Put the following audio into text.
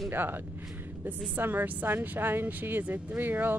Dog. This is Summer Sunshine. She is a 3-year-old.